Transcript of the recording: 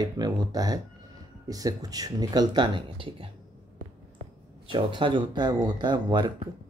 में वो होता है, इससे कुछ निकलता नहीं है, ठीक है। चौथा जो होता है वो होता है वर्क।